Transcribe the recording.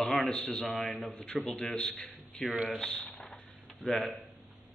Harness design of the triple disc cuirass that